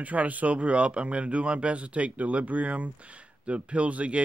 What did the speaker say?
Try to sober up. I'm going to do my best to take the Librium, the pills they gave.